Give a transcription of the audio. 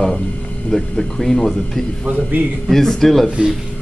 The queen was a thief. Was a bee. Is still a thief.